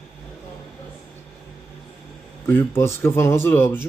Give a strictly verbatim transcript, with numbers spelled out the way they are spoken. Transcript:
Eyüp bas kafan hazır abicim.